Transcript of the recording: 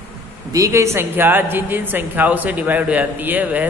दी गई संख्या जिन जिन संख्याओं से डिवाइड हो जाती है वह